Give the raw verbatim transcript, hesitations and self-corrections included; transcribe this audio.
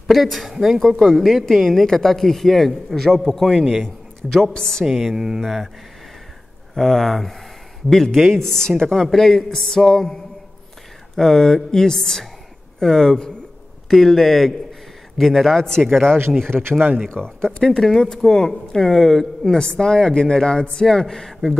Pred ne vem koliko leti, nekaj takih je žal pokojni Jobs in uh, Bill Gates in tako naprej, so uh, iz uh, tele generacije garažnih računalnikov. V tem trenutku eh, nastaja generacija.